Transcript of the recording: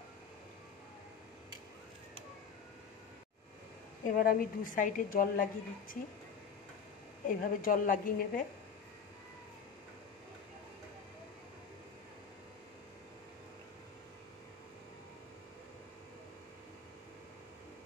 এবার আমি দু সাইডে জল লাগিয়ে দিচ্ছি, এইভাবে জল লাগিয়ে নেবে।